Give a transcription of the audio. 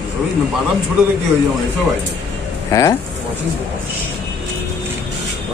বাদাম ছোট তো কি হয়ে যাবে এসব আছে। হ্যাঁ।